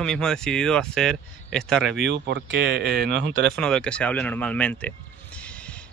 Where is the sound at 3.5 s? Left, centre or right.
Centre.